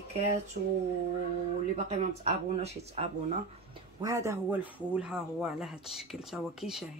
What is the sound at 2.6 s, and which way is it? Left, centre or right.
Speech, right.